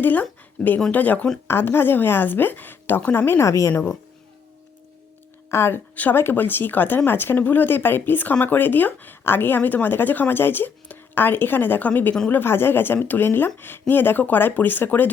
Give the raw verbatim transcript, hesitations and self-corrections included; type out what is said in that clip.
দিলাম। বেগুনটা যখন আধ ভাজা হয়ে আসবে তখন আমি নামিয়ে নেব। আর সবাইকে বলছি, কথার মাঝখানে ভুল হতেই পারে, প্লিজ ক্ষমা করে দিও, আগেই আমি তোমাদের কাছে ক্ষমা চাইছি। আর এখানে দেখো আমি বেগুনগুলো ভাজা হয়ে গেছে, আমি তুলে নিলাম। নিয়ে দেখো কড়াই পরিষ্কার করে।